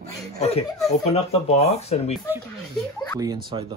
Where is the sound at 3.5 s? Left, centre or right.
Centre.